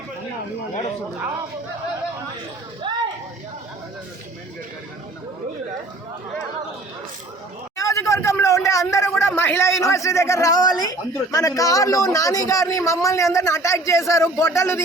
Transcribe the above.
నియోజకవర్గంలో ఉండే అందరూ కూడా మహిళా యూనివర్సిటీ దగ్గర రావాలి. మన కార్లు నాని గారిని మమ్మల్ని అందరిని అటాక్ చేశారు, గొడ్డలు.